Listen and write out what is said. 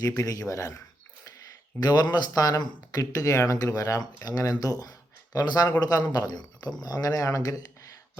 BJPയിലേക്ക് വരാൻ. ഗവർണർ സ്ഥാനം കിട്ടുകയാണെങ്കിൽ വരാം, അങ്ങനെ എന്തോ ഗവർണർ സ്ഥാനം കൊടുക്കാമെന്നും പറഞ്ഞു. അപ്പം അങ്ങനെയാണെങ്കിൽ.